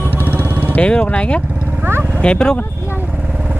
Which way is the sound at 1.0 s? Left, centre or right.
Left.